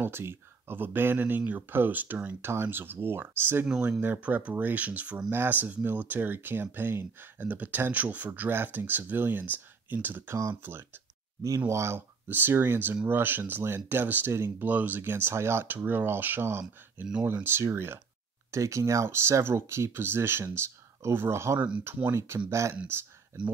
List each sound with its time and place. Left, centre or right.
0.0 s speech: right
11.4 s speech: right